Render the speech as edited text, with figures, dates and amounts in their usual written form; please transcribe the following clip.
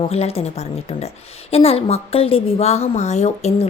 മോഹൻലാൽ തന്നെ പറഞ്ഞിട്ടുണ്ട്. എന്നാൽ മക്കളുടെ വിവാഹമായോ എന്നുള്ള